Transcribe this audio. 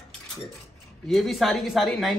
ये भी सारी की सारी 9।